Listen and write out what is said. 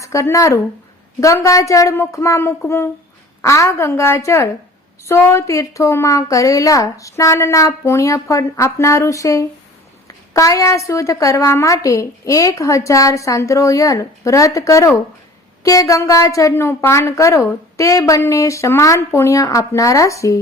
કરનારું ગંગાજળ મુખમાં મૂકવું. આ ગંગાજળ 100 તીર્થોમાં કરેલા સ્નાનના પુણ્ય ફળ આપનારું છે. કાયા શુદ્ધ કરવા માટે 1000 સાંદ્રોયલ વ્રત કરો કે ગંગાજળનું પાન કરો, તે બંને સમાન પુણ્ય આપનારા છે.